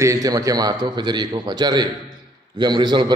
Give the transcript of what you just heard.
Cliente mi ha chiamato, Federico, fa: Jerry, dobbiamo risolvere.